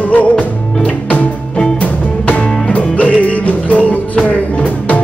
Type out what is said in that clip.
Alone. My baby go train.